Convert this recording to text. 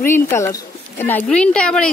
Green colour না, গ্রিনটা আবার।